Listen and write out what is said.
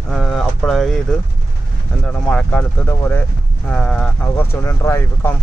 Apply ചെയ്ത് എന്താണ് മഴക്കാലത്ത് ഇതേപോലെ അത് കുറച്ചുകൂടി ഡ്രൈവ്.